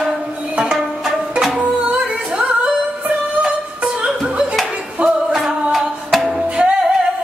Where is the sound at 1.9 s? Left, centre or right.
Right.